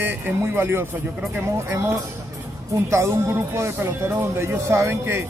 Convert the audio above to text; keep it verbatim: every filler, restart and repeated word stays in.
Es muy valiosa. Yo creo que hemos, hemos juntado un grupo de peloteros donde ellos saben que